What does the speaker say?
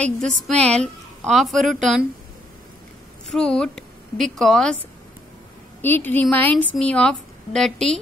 Like the smell of rotten fruit because it reminds me of dirty.